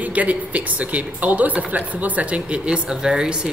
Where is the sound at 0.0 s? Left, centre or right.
Right.